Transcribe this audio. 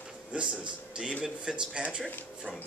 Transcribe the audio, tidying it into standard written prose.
This is David Fitzpatrick from